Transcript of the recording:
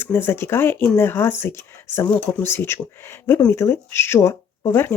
Не затікає і не гасить саму окопну свічку. Ви помітили, що поверхня